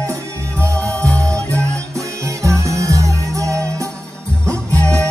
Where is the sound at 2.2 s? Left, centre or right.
Right.